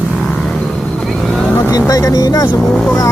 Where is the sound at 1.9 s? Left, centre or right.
Left.